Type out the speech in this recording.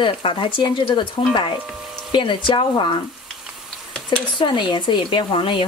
把它煎至这个葱白变得焦黄，这个蒜的颜色也变黄了以后。